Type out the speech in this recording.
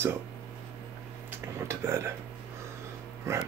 So I went to bed around.